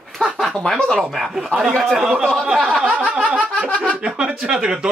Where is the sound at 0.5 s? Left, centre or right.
Centre.